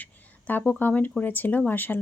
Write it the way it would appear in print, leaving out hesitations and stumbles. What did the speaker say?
তা আপু কমেন্ট করেছিল, মাশাআল্লাহ।